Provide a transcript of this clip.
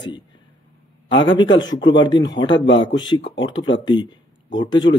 আগামীকাল শুক্রবার দিন হঠাৎ বা আকস্মিক অর্থপ্রাপ্তি ঘটতে চলেছে।